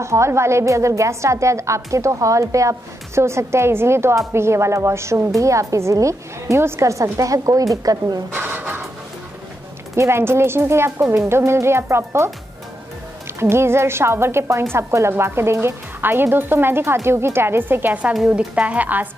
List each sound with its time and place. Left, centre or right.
0.0 s a woman's voice: right
8.3 s a sound: right
9.9 s a woman's voice: right
13.4 s a woman's voice: right